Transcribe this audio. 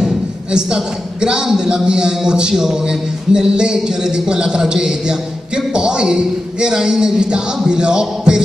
È stata grande la mia emozione nel leggere di quella tragedia, che poi era inevitabile, ho